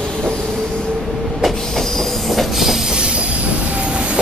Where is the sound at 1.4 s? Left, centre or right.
Centre.